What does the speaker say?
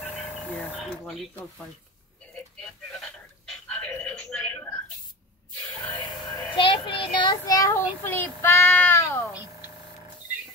Yeah, igualito al pai. Jeffrey, no seas un flipao.